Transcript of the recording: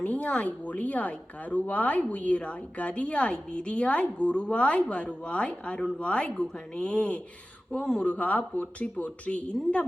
அணியாய் ஒளியாய் கருவாய் உயிராய் கதியாய் விதியாய் குருவாய் வருவாய் அருள்வாய் குகனே. ஓ முருகா போற்றி போற்றி. இந்த